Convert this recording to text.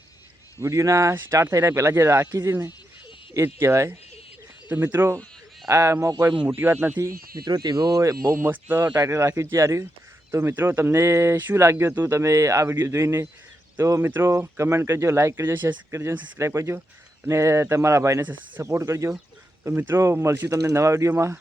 વિડીયોના સ્ટાર્ટ થઈને પહેલાં જે રાખી છે ને એ જ કહેવાય. તો મિત્રો, આમાં કોઈ મોટી વાત નથી મિત્રો, તે બહુ મસ્ત ટાઇટલ રાખ્યું છે યાર. તો મિત્રો, તમને શું લાગ્યું હતું તમે આ વિડીયો જોઈને? તો મિત્રો, કમેન્ટ કરજો, લાઇક કરજો, શેર કરજો, સબસ્ક્રાઈબ કરજો અને તમારા ભાઈને સપોર્ટ કરજો. તો મિત્રો, મળશું તમને નવા વિડીયોમાં.